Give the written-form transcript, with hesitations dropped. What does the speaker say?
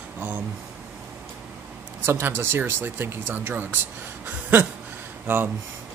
Sometimes I seriously think he's on drugs.